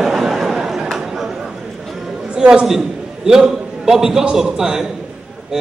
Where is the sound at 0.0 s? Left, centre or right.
Centre.